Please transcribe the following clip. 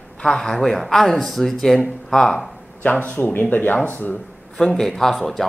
他还会按时间将属灵的粮食分给他所教。